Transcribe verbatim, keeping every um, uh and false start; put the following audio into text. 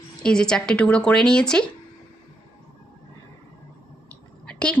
এই যে চারটে টুকরো করে নিয়েছি। ঠিক।